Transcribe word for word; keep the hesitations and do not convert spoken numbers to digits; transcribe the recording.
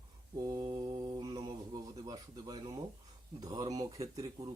ওম নমো ভগবতে বাসুদেবায় নমঃ। ধর্মক্ষেত্রে কুরু।